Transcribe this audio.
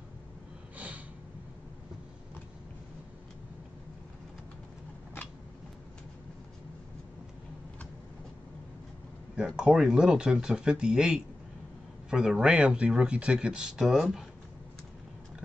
Got Cory Littleton to 58 for the Rams, the rookie ticket stub.